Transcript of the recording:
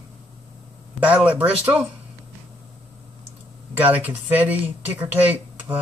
Battle at Bristol. Got a confetti ticker tape.